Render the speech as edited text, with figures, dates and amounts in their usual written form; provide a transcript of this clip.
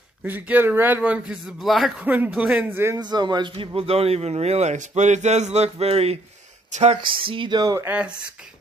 We should get a red one because the black one blends in so much people don't even realize. But it does look very tuxedo-esque.